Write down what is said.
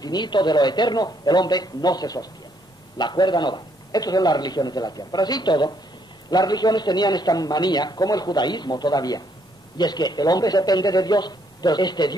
Infinito, de lo eterno, el hombre no se sostiene. La cuerda no va. Estas son las religiones de la tierra. Pero así todo, las religiones tenían esta manía, como el judaísmo todavía. Y es que el hombre depende de Dios, pero este